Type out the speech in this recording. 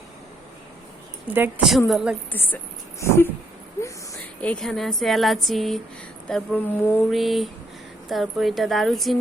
দেখতে সুন্দর লাগতেছে। এখানে আছে এলাচি, তারপর মৌরি, তারপর এটা দারুচিনি।